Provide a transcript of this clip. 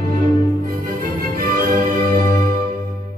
(no speech)